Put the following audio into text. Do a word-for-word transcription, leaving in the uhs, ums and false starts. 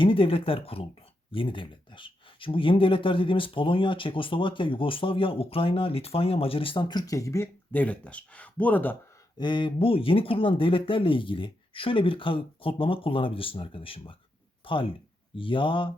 Yeni devletler kuruldu. Yeni devletler. Şimdi bu yeni devletler dediğimiz Polonya, Çekoslovakya, Yugoslavya, Ukrayna, Litvanya, Macaristan, Türkiye gibi devletler. Bu arada e, bu yeni kurulan devletlerle ilgili şöyle bir kodlama kullanabilirsin arkadaşım bak. Pal, ya.